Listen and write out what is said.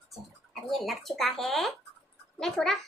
चलो अब ये लग चुका है। मैं थोड़ा